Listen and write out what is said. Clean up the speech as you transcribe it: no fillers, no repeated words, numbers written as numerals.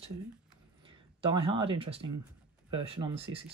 Die Hard, interesting version on the C64.